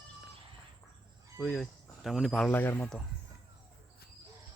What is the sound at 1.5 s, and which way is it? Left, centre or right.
Speech, centre.